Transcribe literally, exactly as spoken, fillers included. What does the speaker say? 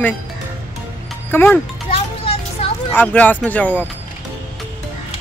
में। Come on, आप grass में जाओ आप।